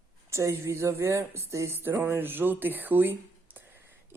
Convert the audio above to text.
Cześć widzowie, z tej strony Żółty Chuj.